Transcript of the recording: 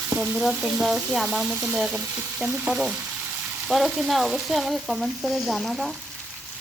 বন্ধুরা, তোমরাও কি আমার মতন এরকম কিপটামি করো কি না অবশ্যই আমাকে কমেন্ট করে জানাবা।